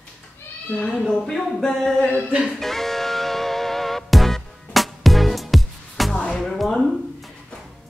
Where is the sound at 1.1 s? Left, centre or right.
Centre.